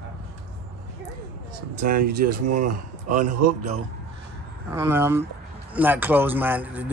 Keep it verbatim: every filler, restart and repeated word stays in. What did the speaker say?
Sometimes you just wanna unhook though. I don't know, I'm not closed-minded to do.